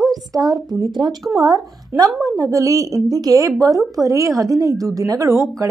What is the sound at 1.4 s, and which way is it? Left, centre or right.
A woman's voice, right.